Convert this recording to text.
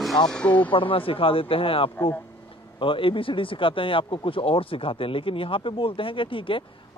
आपको पढ़ना सिखा देते हैं, आपको ABCD सिखाते हैं, आपको कुछ और सिखाते हैं। लेकिन यहाँ पे बोलते हैं कि ठीक है,